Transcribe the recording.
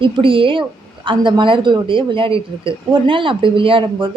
இப்படியே அந்த மலர்களோடையே விளையாடிட்டு இருக்கு. ஒரு நாள் அப்படி விளையாடும் போது.